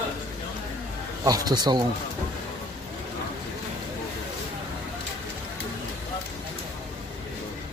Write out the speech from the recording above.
Автосалон.